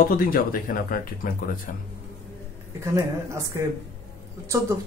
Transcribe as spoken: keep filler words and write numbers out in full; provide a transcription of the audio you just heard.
কতদিন যাবত এখানে আপনারা ট্রিটমেন্ট করেছেন? এখানে আজকে চোদ্দ।